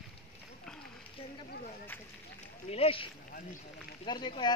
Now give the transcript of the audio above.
नीलेश, इधर देखो यार.